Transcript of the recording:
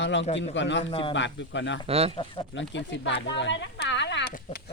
ลองกินก่อนเนาะ10 บาทดูก่อนเนาะ ฮะ ลองกิน10 บาทดูก่อน อะไรนักหนาล่ะ